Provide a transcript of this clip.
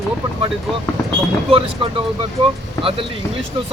Open ಮಾಡಿದ್ವು, ಅದು ಮುಂದುವರಿಸ್ಕೊಂಡು ಹೋಗಬೇಕು. ಅದರಲ್ಲಿ ಇಂಗ್ಲೀಷ್ನು.